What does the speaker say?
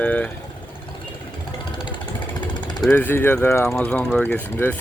Brezilya'da Amazon bölgesinde.